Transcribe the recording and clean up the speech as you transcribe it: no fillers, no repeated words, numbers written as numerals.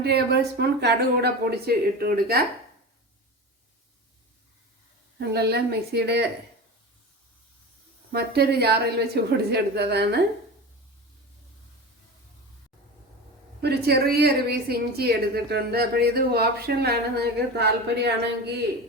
Table spoon കടുക് കൂടെ പൊടിച്ച് ഇട്ട് കൊടുക്കുക. ഉണ്ടല്ലോ, മിക്സിയുടെ മറ്റൊരു ജാറിൽ വെച്ച് പൊടിച്ചെടുത്തതാണ്. ഒരു ചെറിയൊരു പീസ് ഇഞ്ചി എടുത്തിട്ടുണ്ട്. അപ്പോൾ ഇത് ഓപ്ഷനിലാണ്, നിങ്ങൾക്ക് താല്പര്യമാണെങ്കിൽ.